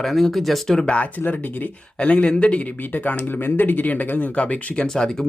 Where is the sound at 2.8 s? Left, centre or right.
Left.